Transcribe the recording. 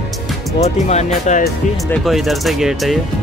बहुत ही मान्यता है इसकी। देखो इधर से गेट है ये।